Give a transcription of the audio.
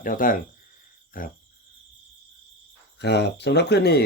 แนวทาง ครับ ครับ สำหรับคืนนี้